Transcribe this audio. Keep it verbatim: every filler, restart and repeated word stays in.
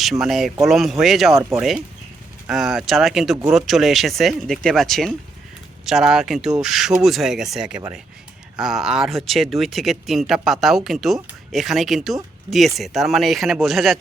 মানে কলম হয়ে যাওয়ার পরে চারা কিন্তু গ্রোথ চলে এসেছে, দেখতে পাচ্ছেন চারা কিন্তু সবুজ হয়ে গেছে একেবারে। আর হচ্ছে দুই থেকে তিনটা পাতাও কিন্তু এখানে কিন্তু দিয়েছে, তার মানে এখানে বোঝা যাচ্ছে।